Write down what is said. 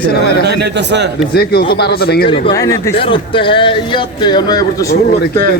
যে কেউ তো পাড়াতে ভেঙে গেল। 13তে হ্যাঁ ইয়াতে 16তে।